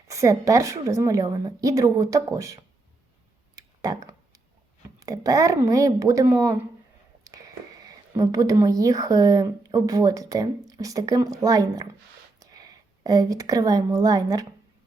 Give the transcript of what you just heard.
Все, першу розмальовано. І другу також. Так. Тепер ми будемо їх обводити ось таким лайнером. Відкриваємо лайнер.